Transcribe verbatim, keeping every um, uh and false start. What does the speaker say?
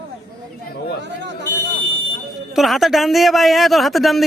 তোর হাতে ডান দিয়ে ভাই, হ্যাঁ, তোর হাতে ডান দিয়ে।